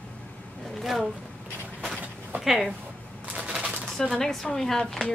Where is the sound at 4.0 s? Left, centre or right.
Centre.